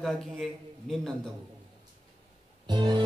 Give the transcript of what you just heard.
ಗಾಗಿಯೇ ನಿನ್ನಂದವು.